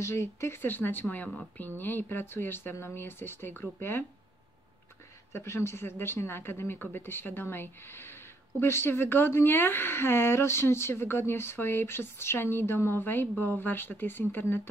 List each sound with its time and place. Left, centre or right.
0.0 s speech: left
5.3 s speech: left